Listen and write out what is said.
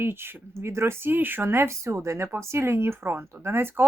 Річ від Росії, що не всюди, не по всій лінії фронту. Донецька.